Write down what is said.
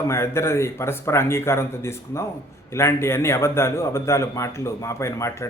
మా ఇద్దరిది పరస్పర అంగీకారంతో తీసుకుందాం, ఇలాంటి అన్ని అబద్ధాలు మాటలు మా పైన మాట్లాడి.